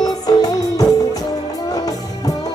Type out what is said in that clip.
सिलाई।